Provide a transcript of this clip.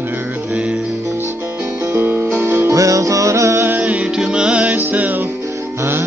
Her hands. Well, thought I to myself,